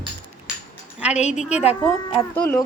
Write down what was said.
আর এইদিকে দেখো এত লোক।